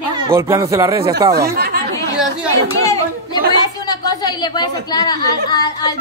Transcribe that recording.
Golpeándose la recia estaba. Mire, le voy a decir una cosa y le voy a hacer clara al.